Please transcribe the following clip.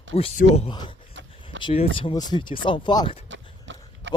Усього, що є в цьому світі. Сам факт.